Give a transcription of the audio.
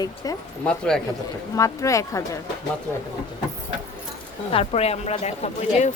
দেখতে। মাত্র 1000 টাকা। মাত্র 1000। মাত্র 1000 টাকা। তারপরে আমরা দেখাবো যে।